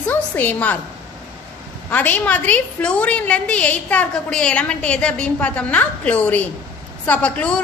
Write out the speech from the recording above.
சேமாக இருக்கும். அதே மாதிரி ஃப்ளூரின்லேருந்து எயித்தாக இருக்கக்கூடிய எலமெண்ட் எது அப்படின்னு பார்த்தோம்னா குளோரின். ஸோ அப்போ.